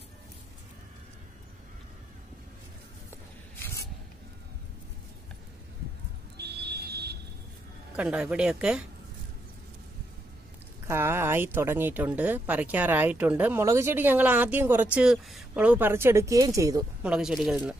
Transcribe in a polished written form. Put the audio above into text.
കണ്ടോ, ഇവിടെയൊക്കെ കായായി തുടങ്ങിയിട്ടുണ്ട്, പറിക്കാറായിട്ടുണ്ട്. മുളക് ചെടി ഞങ്ങൾ ആദ്യം കുറച്ച് മുളക് പറിച്ചെടുക്കുകയും ചെയ്തു മുളക് ചെടികളിൽ നിന്ന്.